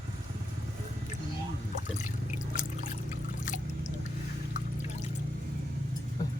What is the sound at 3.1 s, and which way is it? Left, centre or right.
Trickle, left.